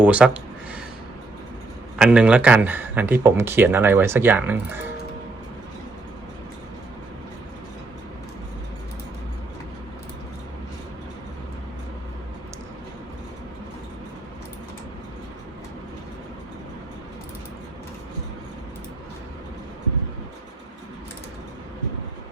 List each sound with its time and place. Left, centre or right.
0.0 s speech: centre
2.0 s speech: centre